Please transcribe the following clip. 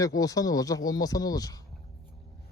Olsa ne olacak, olmasa ne olacak?